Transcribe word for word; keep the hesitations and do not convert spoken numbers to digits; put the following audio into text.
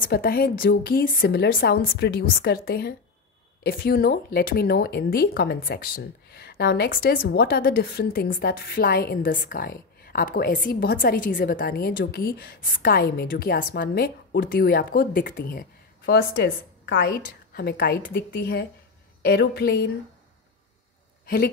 पता है जो कि similar sounds produce करते हैं? If you know, let me know in the comment section. Now next is, what are the different things that fly in the sky? आपको ऐसी बहुत सारी चीज़ें बतानी है जो कि स्काई में, जो कि आसमान में उड़ती हुई आपको दिखती हैं। First is kite, हमें काइट दिखती है। एरोप्लेन,